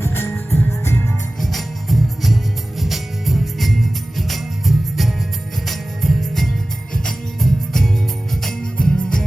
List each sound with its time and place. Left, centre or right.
0.0 s music: left
1.4 s music: centre